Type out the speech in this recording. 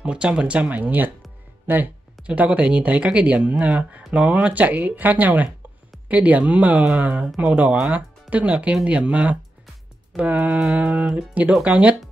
100% ảnh nhiệt. Đây, chúng ta có thể nhìn thấy các cái điểm nó chạy khác nhau này. Cái điểm màu đỏ tức là cái điểm nhiệt độ cao nhất.